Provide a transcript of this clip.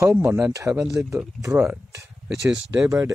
Permanent heavenly bread, which is day by day.